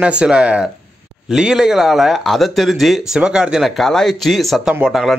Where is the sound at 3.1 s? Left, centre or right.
Centre.